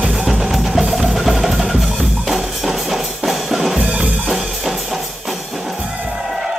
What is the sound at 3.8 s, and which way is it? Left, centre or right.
Music, right.